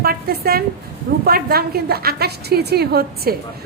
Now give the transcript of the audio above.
পারতেছেন রূপার দাম কিন্তু আকাশ ছুঁই ছুঁই হচ্ছে।